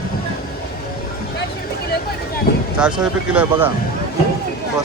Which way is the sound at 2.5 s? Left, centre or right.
Left.